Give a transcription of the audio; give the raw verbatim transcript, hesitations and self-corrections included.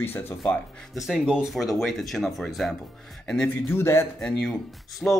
Sets of five. The same goes for the weighted chin-up, for example. And if you do that and you slow